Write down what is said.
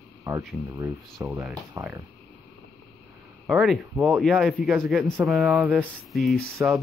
arching the roof so that it's higher. Alrighty, well, yeah, if you guys are getting something out of this, the sub